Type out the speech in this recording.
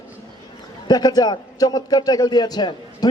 দেখা যাক, চমৎকার ট্যাকেল দিয়েছেন।